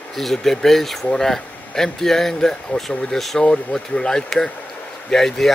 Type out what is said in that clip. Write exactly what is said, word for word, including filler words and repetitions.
Is the base for a empty hand, also with the sword, what you like. The idea.